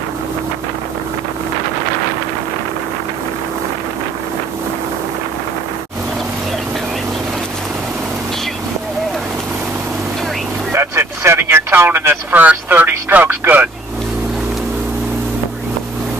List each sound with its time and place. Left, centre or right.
10.7 s speech: right